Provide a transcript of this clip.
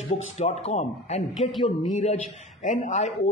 Books.com and get your Neeraj, Nioraj.